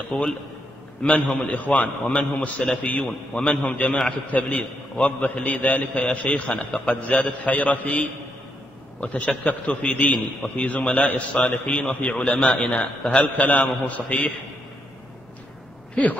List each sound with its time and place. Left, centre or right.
0.1 s a man's voice: left
2.8 s a man's voice: left
3.1 s a man's voice: centre
3.6 s a man's voice: left
15.9 s speech: left